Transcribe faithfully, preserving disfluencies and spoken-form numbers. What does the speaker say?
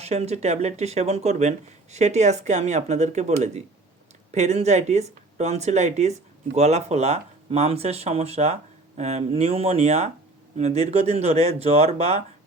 MG ট্যাবলেটটি সেবন করবেন সেটি আজকে আমি আপনাদেরকে বলে দিই। ফেরিনজাইটিস, টনসিলাইটিস, গলা ফোলা, মামসের সমস্যা, নিউমোনিয়া, দীর্ঘদিন ধরে জ্বর বা।